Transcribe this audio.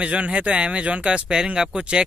Amazon है तो Amazon का स्पेलिंग आपको चेक।